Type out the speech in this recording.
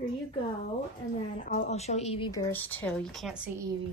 Here you go, and then I'll show Evie Bears too. You can't see Evie.